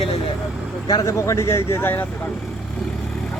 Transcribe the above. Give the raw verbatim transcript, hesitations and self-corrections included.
घराच्या बोकांडी जाईना.